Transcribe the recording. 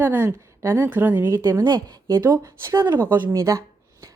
라는 그런 의미이기 때문에 얘도 시간으로 바꿔줍니다.